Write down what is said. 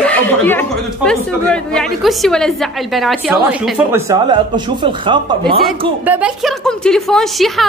اقعدوا اقعدوا تفضلوا. بس اقعدوا، يعني كل شيء ولا تزعل بناتي. الله شوف الرسالة، شوف الخط ماكو. بلكي رقم تليفون شي.